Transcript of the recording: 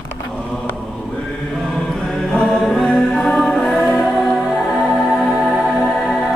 Away, away, away.